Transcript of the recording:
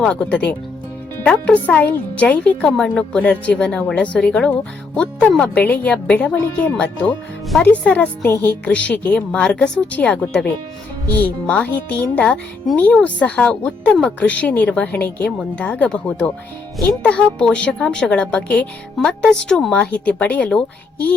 ವಾಗುತ್ತದೆ. Doctor soil ಜೈವಿಕ ಮಣ್ಣು ಪುನರ್ಜೀವನ ಒಳಸುರಿಗಳು ಉತ್ತಮ ಬೆಳೆಯ ಬೆಳವಣಿಗೆ ಮತ್ತು ಪರಿಸರ ಸ್ನೇಹಿ ಕೃಷಿಗೆ ಮಾರ್ಗಸೂಚಿಯಾಗುತ್ತವೆ. ಈ ಮಾಹಿತಿಯಿಂದ ನೀವು ಸಹ ಉತ್ತಮ ಕೃಷಿ ನಿರ್ವಹಣೆಗೆ ಮುಂದಾಗಬಹುದು. ಇಂತಹ ಪೋಷಕಾಂಶಗಳ ಬಗ್ಗೆ ಮತ್ತಷ್ಟು ಮಾಹಿತಿ ಪಡೆಯಲು ಈ